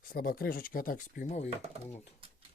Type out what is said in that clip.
Слаба кришечка, так спіймав і воно тут.